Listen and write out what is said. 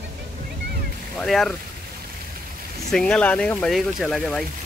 और यार सिंगल आने का मज़ा ही कुछ अलग है भाई।